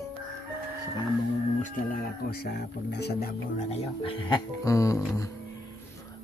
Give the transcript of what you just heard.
Saka mangungumusta lang ako sa pag nasa Davao na kayo. Mm.